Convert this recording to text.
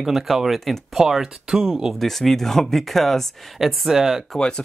I'm gonna cover it in part 2 of this video because it's quite